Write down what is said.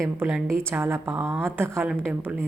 Temple అండి, చాలా పాతకాలం టెంపుల్.